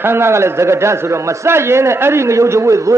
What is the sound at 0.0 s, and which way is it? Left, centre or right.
A man's voice, right.